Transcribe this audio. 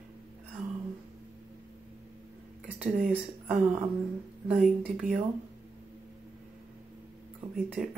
Because today is 9 DBO. Could be the